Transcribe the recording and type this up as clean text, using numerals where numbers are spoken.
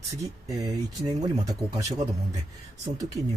次、1年後にまた交換しようかと思うんで、その時に。